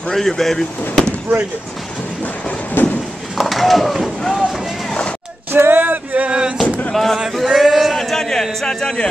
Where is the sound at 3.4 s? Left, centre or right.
Centre.